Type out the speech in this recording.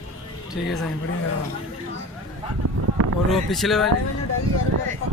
ठीक है साईं, बड़ी मेहरबानी। और वो पिछले वाले?